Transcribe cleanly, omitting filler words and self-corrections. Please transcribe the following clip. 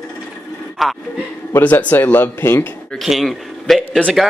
What does that say? Love pink? King. There's a guy.